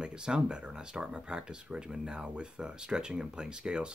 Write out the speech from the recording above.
Make it sound better. And I start my practice regimen now with stretching and playing scales.